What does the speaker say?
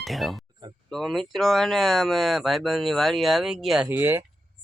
તો મિત્રો, એને અમે ભાઈબંધની વાડી આવી ગયા છીએ.